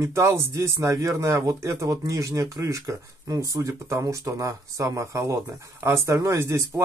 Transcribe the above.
Металл здесь, наверное, вот эта вот нижняя крышка. Ну, судя по тому, что она самая холодная. А остальное здесь пластик.